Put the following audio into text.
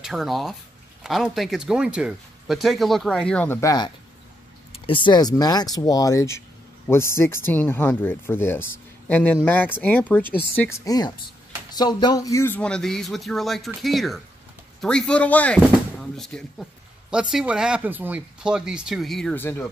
Turn off? I don't think it's going to, but take a look right here on the back. It says max wattage was 1600 for this, and then max amperage is 6 amps. So don't use one of these with your electric heater. 3 foot away. I'm just kidding. Let's see what happens when we plug these two heaters into a